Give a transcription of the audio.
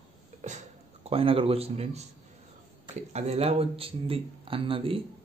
Coin అక్కడికి వచ్చింది friends. Okay, అది ఎలా వచ్చింది అన్నది.